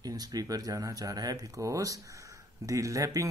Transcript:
इंस्प्री पर जाना चाह रहा है because the lapping.